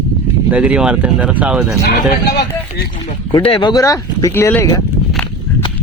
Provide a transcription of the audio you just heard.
दगडी मारताना जरा सावधान, नाहीतर. कुठे आहे बघू रा, पिकलेलं आहे का?